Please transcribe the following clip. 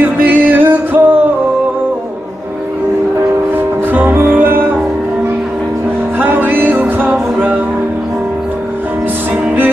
Give me a call. I come around, I will come around. Sing.